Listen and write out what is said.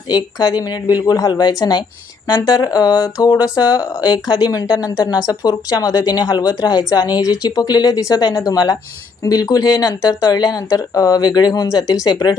एखादी मिनिट बिलकुल हलवायचं नाही. नंतर थोडंसं एखादी मिनटानंतर ना असं फोर्कच्या मदतीने हलवत राहायचं आणि हे जे चिपकलेले दिसत आहे ना तुम्हाला, बिलकुल हे नंतर तळल्यानंतर वेगळे होऊन जातील, सेपरेट.